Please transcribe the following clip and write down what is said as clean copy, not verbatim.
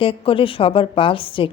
এক করে সবার পালস চেক।